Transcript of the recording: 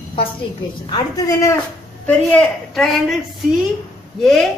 First equation. அடுத்தது என்ன? பெரிய ட்ரையாங்கிள் CA.